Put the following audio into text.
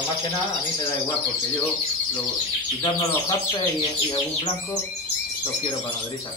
Más que nada, a mí me da igual, porque yo, quitando los jaspes y algún blanco, los quiero para nodriza.